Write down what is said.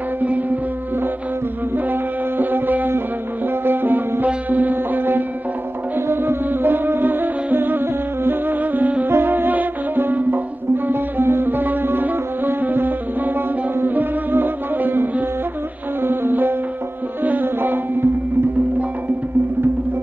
(no speech)